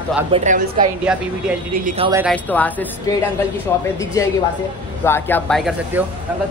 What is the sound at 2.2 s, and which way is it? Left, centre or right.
Speech, centre.